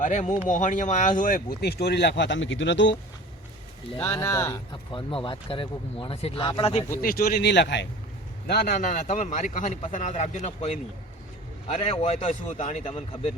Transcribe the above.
અરે હું મોહણીયામાં આવ્યો છું, એ ભૂતની સ્ટોરી લખવા તમે કીધું નતું? ના, ના. આ ફોનમાં વાત કરે કોઈક માણસ જ લાગે. આપણાથી ભૂતની સ્ટોરી નહીં લખાય. ના ના ના ના, તમે મારી કહાની પસંદ આવે તો રાખજો, ન કોઈ નહીં. અરે હોય તો શું તાણી તમને ખબર.